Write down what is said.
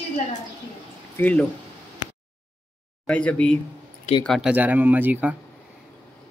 Feel low. भाई जब भी केक काटा जा रहा है मम्मा जी का।